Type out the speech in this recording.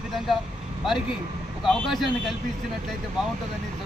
విధంగా వారికి ఒక అవకాశాన్ని కల్పించినట్లయితే బాగుంటుందని.